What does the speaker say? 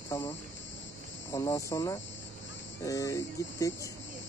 Tamam. Ondan sonra gittik.